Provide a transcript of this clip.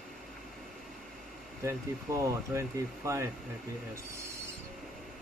24, 25 FPS.